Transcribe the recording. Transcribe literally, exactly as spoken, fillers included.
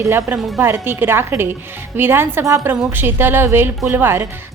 जिल्हा प्रमुख भारती राखडे, विधानसभा प्रमुख शीतल वेलपुलवार.